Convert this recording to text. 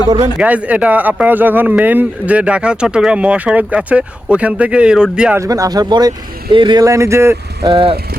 করবেন। গাইজ, এটা আপনারা যখন মেইন যে ঢাকা চট্টগ্রাম মহাসড়ক আছে ওখান থেকে এই রোড দিয়ে আসবেন, আসার পরে এই রেল লাইনে যে